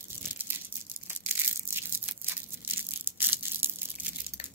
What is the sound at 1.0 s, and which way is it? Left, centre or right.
Tearing, centre.